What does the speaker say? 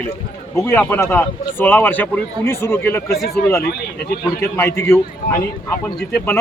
बघूया आपण आता 16 वर्षापूर्वी कुणी सुरू केलं, कशी सुरू झाली याची थोडक्यात माहिती घेऊ आणि आपण जिथे बनव.